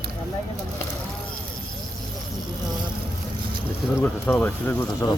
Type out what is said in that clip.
শিবের গোষ্ঠ সরো ভাই, শিবের গোষ্ঠ সরো।